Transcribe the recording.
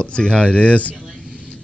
See how it is.